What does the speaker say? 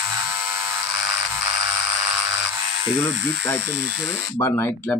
এগুলো gift item হিসেবে বা নাইট ল্যাম্প।